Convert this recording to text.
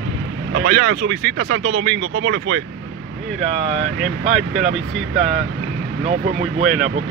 Capellán, su visita a Santo Domingo, ¿cómo le fue? Mira, en parte la visita no fue muy buena porque